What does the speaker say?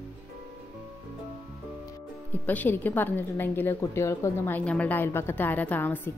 ഇപ്പം ശരിക്കും പറഞ്ഞിട്ടുണ്ടെങ്കിൽ കുട്ടികൾക്കൊന്നും നമ്മളുടെ അയൽപക്കത്ത് ആരാ താമസിക്കുക.